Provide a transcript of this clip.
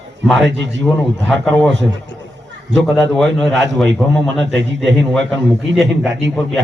મારે જે જીવનનો ઉદ્ધાર કરવો છે, જો કદાચ હોય ને રાજ વૈભવમાં મને ત્યજી દેહીન હોય કે મૂકી દેહીન ગાદી ઉપર.